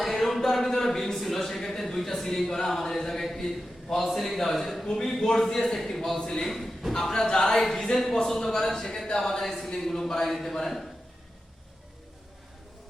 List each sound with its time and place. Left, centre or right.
0.0 s a sound: centre
4.9 s a man's voice: centre
6.4 s a man's voice: centre
7.1 s a man's voice: centre
7.6 s a man's voice: centre